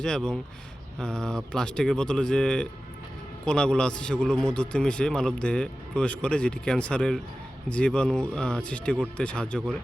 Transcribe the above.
যায় এবং প্লাস্টিকের বোতলে যে কণাগুলো আছে সেগুলো মধুতে মিশে মানবদেহে প্রবেশ করে, যেটি ক্যান্সারের জীবাণু সৃষ্টি করতে সাহায্য করে।